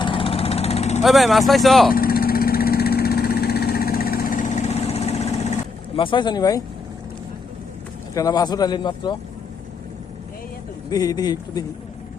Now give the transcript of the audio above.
ওই ভাই, মাছ পাইছ? মাছ পাইছ নি ভাই? একটা না মাছ উঠাইলেন মাত্র। দেখি দেখি একটু দেখি।